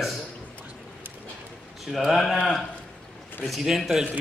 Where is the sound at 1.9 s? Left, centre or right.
Centre.